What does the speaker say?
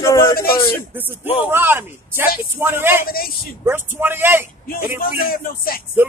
Abomination. This is Deuteronomy chapter 28, verse 28. You ain't supposed to have no sex. The